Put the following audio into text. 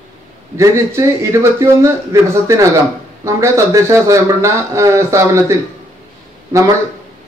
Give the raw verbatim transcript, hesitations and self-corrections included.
ജനിച്ച് ഇരുപത്തിയൊന്ന് ദിവസത്തിനകം നമ്മുടെ തദ്ദേശ സ്വയംഭരണ സ്ഥാപനത്തിൽ നമ്മൾ.